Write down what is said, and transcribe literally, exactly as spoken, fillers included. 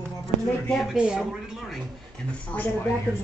And make that bed. Accelerated learning in the first I got a five years. vacuum.